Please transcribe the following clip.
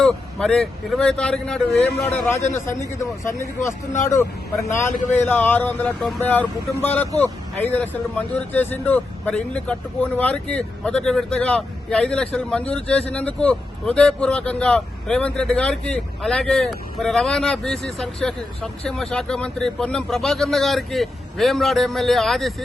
మరి 20 తారీఖు నాడు వేములవాడ రాజన్న సన్నిధికి వస్తున్నాడు. మరి 4696 కుటుంబాలకు 5 లక్షలు మంజూరు చేసిండు. మరి ఇండ్లు కట్టుకోని వారికి మొదటి విడతగా ఈ 5 లక్షలు మంజూరు చేసినందుకు హృదయపూర్వకంగా రేవంత్ రెడ్డి గారికి, అలాగే మరి రవాణా బీసీ సంక్షేమ శాఖ మంత్రి పొన్నం ప్రభాకర్ గారికి, వేములవాడ ఎమ్మెల్యే ఆది.